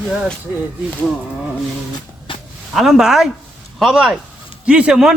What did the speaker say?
আছে জীবনে। আলম ভাই। হ ভাই। কি সে মন?